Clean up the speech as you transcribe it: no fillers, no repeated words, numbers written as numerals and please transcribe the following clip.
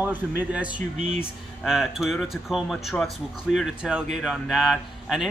To mid SUVs, Toyota Tacoma trucks will clear the tailgate on that, and